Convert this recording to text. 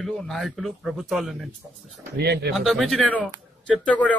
నాయకులు, ప్రభుత్వాలు నిర్ణయించుకోవాల్సిన విషయం. అంతకుమించి నేను చెప్తే కూడా.